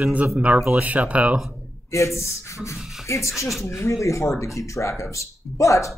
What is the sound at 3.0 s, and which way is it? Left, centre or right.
Speech, left.